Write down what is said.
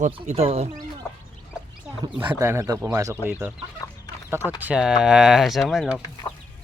Ito, oh. Bata na to pumasok dito. Takot siya sa manok.